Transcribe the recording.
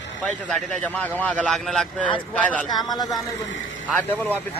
पैशासाठी त्याच्या माग माग लागणं लागतंय. काय झालं? कामाला जाणं बंद. आज डबल वापिस.